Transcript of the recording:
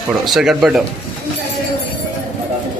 Sir ಗಡ್ಬಡ್ಡು.